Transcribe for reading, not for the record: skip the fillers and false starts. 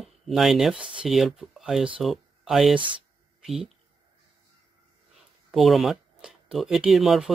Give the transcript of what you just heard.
9F serial ISP programmer. তো এটির মারফত।